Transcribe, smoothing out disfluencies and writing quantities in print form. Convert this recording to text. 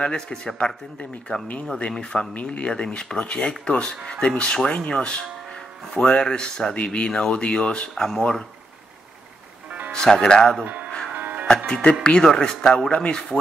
Que se aparten de mi camino, de mi familia, de mis proyectos, de mis sueños. Fuerza divina, oh Dios, amor sagrado, a ti te pido, restaura mis fuerzas.